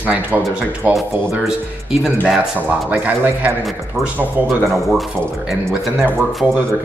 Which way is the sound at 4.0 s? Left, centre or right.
Right.